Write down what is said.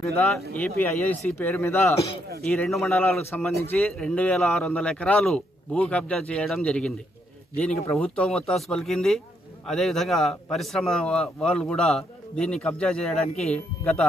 మీద ఏపీఐఐసి పేరు మీద ఈ రెండు మండలాలకు సంబంధించి 2600 ఎకరాలు భూ కబ్జా చేయడం జరిగింది. దీనికి ప్రభుత్వం ఒత్తాసు పలికింది. అదేవిధంగా పరిశ్రమ వాళ్ళు కూడా దీన్ని కబ్జా చేయడానికి గత